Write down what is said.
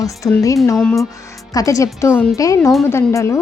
వస్తుంది. నోము కథ చెప్తూ ఉంటే నోము దండలు.